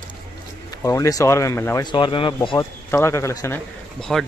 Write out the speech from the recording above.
और ओनली 100 रुपये में मिलना है भाई। 100 रुपये में बहुत तगड़ा का कलेक्शन है, बहुत।